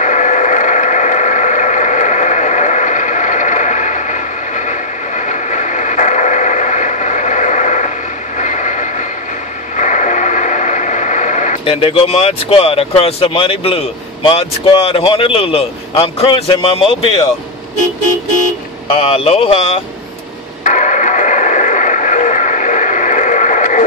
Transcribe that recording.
And there go Mod Squad across the mighty blue. Mod Squad Honolulu. I'm cruising my mobile. Aloha.